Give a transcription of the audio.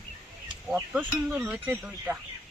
কত সুন্দর হয়েছে দইটা।